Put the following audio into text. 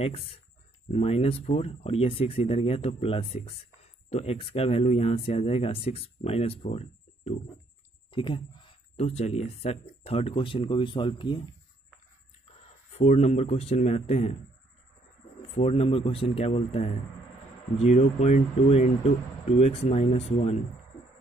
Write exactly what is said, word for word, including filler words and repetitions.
X minus four और ये six इधर गया तो प्लस सिक्स, तो एक्स का वैल्यू यहाँ से आ जाएगा six minus four to, ठीक है। तो चलिए थर्ड क्वेश्चन को भी सॉल्व किए। Four number question में आते हैं। Four number question क्या बोलता है, zero point two into two x minus one.